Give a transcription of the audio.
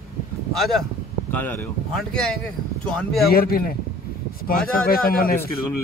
आजा। कहाँ जा रहे हो? हांड के आएंगे, चौहान भी बियर पीने। Sponsored by someone else.